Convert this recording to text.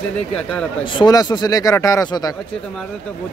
से लेकर 18 तक। 1600 से लेकर 1800 तक। अच्छे टमाटर तो वो।